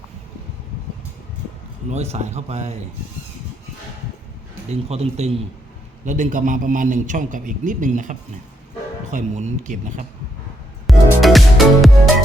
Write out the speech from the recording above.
ร้อยสายเข้าไป ดึงพอตึงๆ แล้วดึงกลับมาประมาณหนึ่งช่องกับอีกนิดนึงนะครับนะ ค่อยหมุนเก็บนะครับ